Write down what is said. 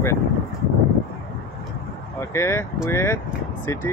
Okay, Kuwait City.